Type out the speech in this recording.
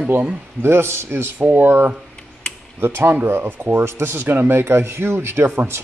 Emblem. This is for the Tundra, of course. This is going to make a huge difference.